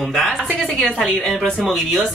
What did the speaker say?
Así que si quieres salir en el próximo vídeo,